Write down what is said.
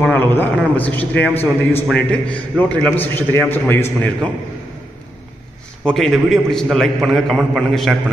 அளவு தான். ஆனால் நம்ம 63 ஆம்ஸ் வந்து யூஸ் பண்ணிவிட்டு லோட்டரி இல்லாமல் 63 ஆம்ஸ் நம்ம யூஸ் பண்ணியிருக்கோம். ஓகே, இந்த வீடியோ பிடிச்சிருந்தால் லைக் பண்ணுங்கள், கமெண்ட் பண்ணுங்கள், ஷேர் பண்ணுங்கள்.